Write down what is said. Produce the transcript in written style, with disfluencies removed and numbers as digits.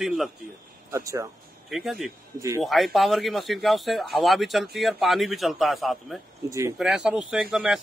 लगती है। अच्छा, ठीक है जी। जी। वो हाई पावर की मशीन क्या, उससे हवा भी चलती है और पानी भी चलता है साथ में जी। तो प्रेशर उससे एकदम ऐसे।